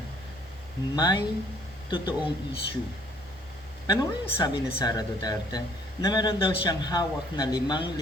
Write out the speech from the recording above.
May totoong issue. Ano yung sabi ni Sara Duterte? Na meron daw siyang hawak na limang